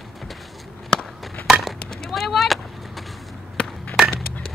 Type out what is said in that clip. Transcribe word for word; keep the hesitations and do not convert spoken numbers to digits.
Two, one and one.